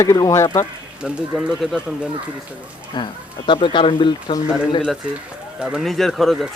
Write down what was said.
কিরকম হয় আপনার? দুজন লোকের বেতন দেয় আমি 30,000। হ্যাঁ, তারপরে কারেন্ট বিল? কারেন্ট বিল আছে, তারপর নিজের খরচ আছে।